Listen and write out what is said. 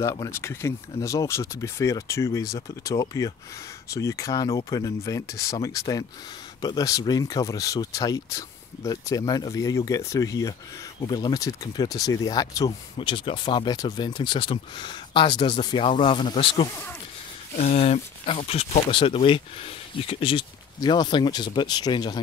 That when it's cooking, and there's also, to be fair, a two-way zip at the top here, so you can open and vent to some extent, but this rain cover is so tight that the amount of air you'll get through here will be limited compared to, say, the Akto, which has got a far better venting system, as does the Fjallraven Abisko. I'll just pop this out the way. The other thing which is a bit strange, I think,